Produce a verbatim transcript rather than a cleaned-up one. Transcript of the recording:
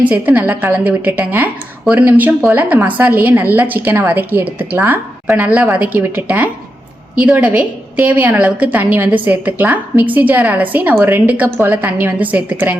சேர்த்து நல்லா கலந்து விட்டுட்டேங்க. ஒரு நிமிஷம் போல் அந்த மசாலையே நல்லா சிக்கனை வதக்கி எடுத்துக்கலாம். இப்போ நல்லா வதக்கி விட்டுட்டேன். இதோடவே தேவையான அளவுக்கு தண்ணி வந்து சேர்த்துக்கலாம். மிக்சி ஜார் அலசி நான் ஒரு ரெண்டு கப் போல் தண்ணி வந்து சேர்த்துக்கிறேங்க.